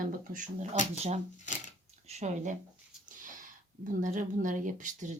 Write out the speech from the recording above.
Bakın şunları alacağım. Şöyle bunları yapıştıracağım.